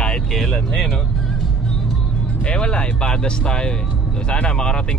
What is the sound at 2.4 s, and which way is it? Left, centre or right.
Speech, left.